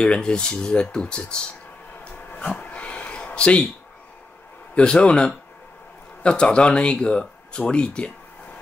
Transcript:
人，就其实在度自己。好，所以有时候呢，要找到那一个着力点。